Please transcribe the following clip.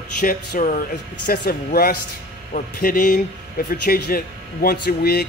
Chips or excessive rust or pitting. But if you're changing it once a week,